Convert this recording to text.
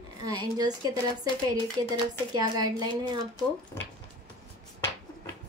Angels की तरफ से, फेरीज की तरफ से क्या गाइडलाइन है आपको।